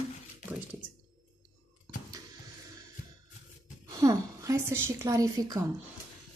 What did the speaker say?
Voi știți. Hai să și clarificăm.